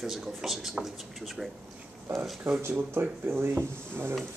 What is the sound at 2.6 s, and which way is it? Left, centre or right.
Speech, right.